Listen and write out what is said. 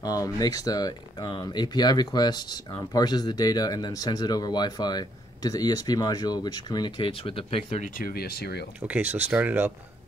makes the API requests, parses the data, and then sends it over Wi-Fi to the ESP module, which communicates with the PIC32 via serial. Okay, so start it up.